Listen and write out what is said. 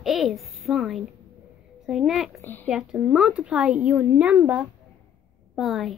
It is fine. So next, you have to multiply your number by